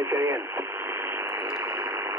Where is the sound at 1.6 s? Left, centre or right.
Right.